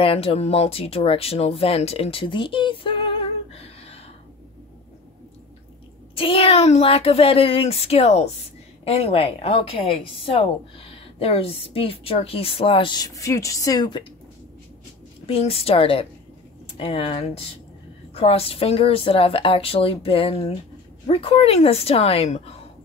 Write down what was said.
Random multi-directional vent into the ether. Damn, lack of editing skills. Anyway, okay, so there's beef jerky slash future soup being started, and crossed fingers that I've actually been recording this time.